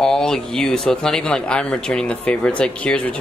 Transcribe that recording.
All you, so it's not even like I'm returning the favor, it's like Keir's returning.